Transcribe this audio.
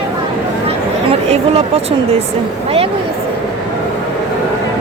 আমার এগুলো পছন্দ হয়েছে। ভাইয়া কই গেছে?